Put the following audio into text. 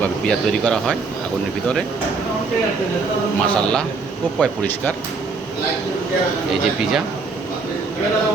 Pizza তৈরি করা হয় আগুনের ভিতরে। মাশাল্লাহ, খুব পরিষ্কার। এই যে পিৎজা।